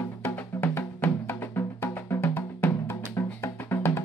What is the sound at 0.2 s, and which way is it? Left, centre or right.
Music, left.